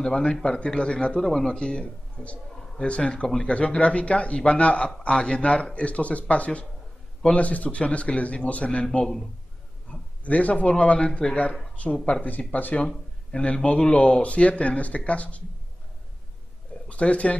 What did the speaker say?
Van a impartir la asignatura. Bueno, aquí es en comunicación gráfica y van a llenar estos espacios con las instrucciones que les dimos en el módulo. De esa forma van a entregar su participación en el módulo 7 en este caso, ¿sí? Ustedes tienen